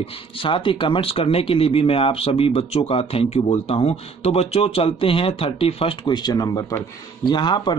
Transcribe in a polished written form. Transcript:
साथ ही कमेंट्स करने के लिए भी मैं आप सभी बच्चों का thank you बोलता हूं। तो बच्चों चलते हैं 31st question number पर। यहाँ पर।